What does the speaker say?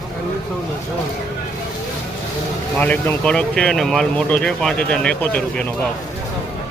માલ એકદમ કડક છે અને માલ મોટો છે. 5071 રૂપિયાનો ભાવ.